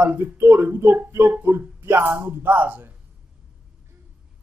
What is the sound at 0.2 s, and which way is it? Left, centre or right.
A man's voice, right.